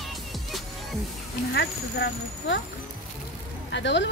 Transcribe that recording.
من هاد الشجرة من فوق. هذا هو.